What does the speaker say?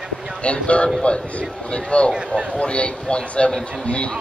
In third place with a throw of 48.72 meters.